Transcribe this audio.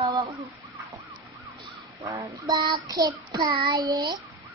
Hawak mo. Yan. Bakit pare?